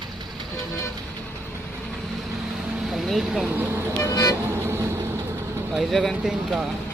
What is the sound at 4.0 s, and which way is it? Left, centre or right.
Vehicle, left.